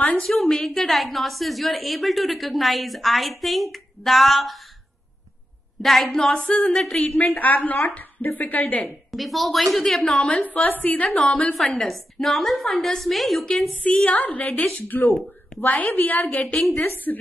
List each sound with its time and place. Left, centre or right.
0.2 s a woman's voice: centre
5.8 s a woman's voice: centre
7.1 s a woman's voice: left
8.8 s a woman's voice: centre
10.0 s a woman's voice: centre
10.4 s a woman's voice: left
11.5 s a woman's voice: centre
13.8 s a woman's voice: left
16.3 s a woman's voice: left
16.9 s a woman's voice: left